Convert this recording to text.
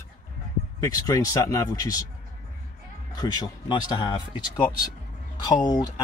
Big screen sat nav, which is crucial, nice to have. It's got cold